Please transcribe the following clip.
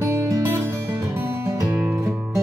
(no speech)